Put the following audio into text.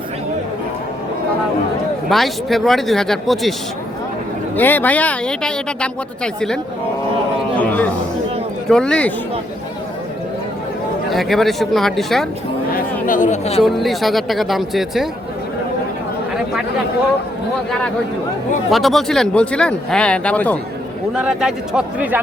22 ফেব্রুয়ারি 2025। এ ভাইয়া, এটার দাম কত চাইছিলেন? 40। একেবারে শুকনো হাড্ডি সার, 40,000 টাকা দাম চেয়েছে। কত বলছিলেন? বলছিলেন? হ্যাঁ, দাম কত? বলছি। ওনারা চাইছে 36।